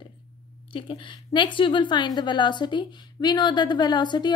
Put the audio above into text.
ठीक है, next you will find the velocity. We know that the velocity